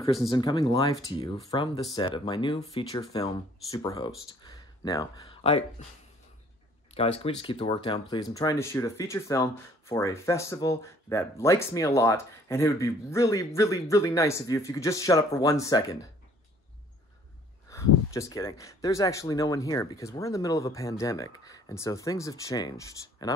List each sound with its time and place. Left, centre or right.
0.3 s speech: centre
6.9 s speech: left
17.7 s a sound: centre
18.1 s speech: centre